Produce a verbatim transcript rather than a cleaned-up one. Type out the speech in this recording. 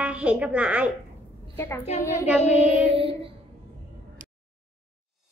Hẹn gặp lại. Chào tạm biệt. Tạm biệt.